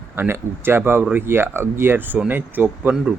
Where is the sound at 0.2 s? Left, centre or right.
Right.